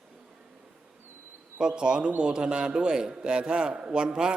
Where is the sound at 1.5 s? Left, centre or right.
Right.